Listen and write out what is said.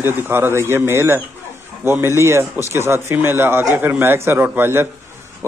जो दिखा रहा था ये मेल है, वो मिली है, उसके साथ फीमेल है। आगे फिर मैक्स है रॉटवाइलर।